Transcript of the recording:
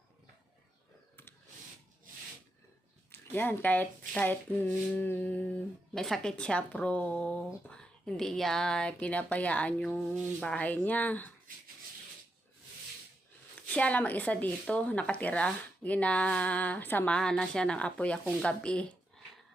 Yan, kahit may sakit siya, pero hindi niya pinabayaan yung bahay niya. Siya lang mag-isa dito, nakatira. Ginasamahan na siya ng apoy akong gabi.